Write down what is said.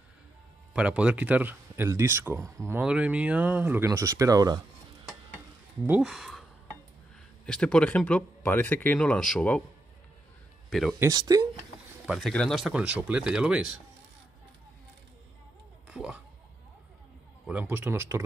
Para poder quitar el disco. Madre mía, lo que nos espera ahora. Buf. Este, por ejemplo, parece que no lo han sobado. Pero este parece que le han dado hasta con el soplete, ¿ya lo veis? Buah. O le han puesto unos tornillos.